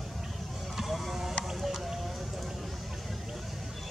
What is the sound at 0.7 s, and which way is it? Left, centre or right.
Vehicle, centre.